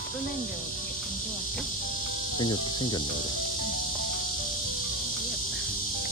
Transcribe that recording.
꺼냈는데 어떻게 언제 왔지? 생겼네, 그래.